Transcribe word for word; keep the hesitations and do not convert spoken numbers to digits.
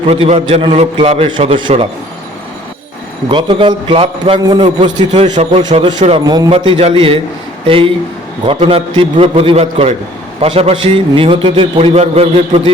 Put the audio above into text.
প্রতিবাদ জানানো ক্লাবের সদস্যরা। গতকাল ক্লাব প্রাঙ্গণে উপস্থিত হয়ে সকল সদস্যরা মোমবাতি জ্বালিয়ে এই ঘটনার তীব্র প্রতিবাদ করেন। পাশাপাশি নিহতদের পরিবারবর্গের প্রতি।